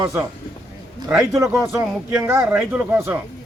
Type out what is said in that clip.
రైతుల కోసం, ముఖ్యంగా రైతుల కోసం.